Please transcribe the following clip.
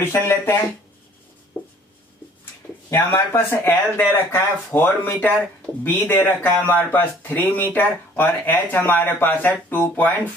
Solution लेते हैं। यहाँ हमारे पास L दे रखा है 4 मीटर, B दे रखा है हमारे पास 3 मीटर और H हमारे पास है 2.5।